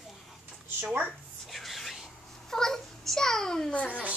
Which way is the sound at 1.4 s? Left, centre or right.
Centre.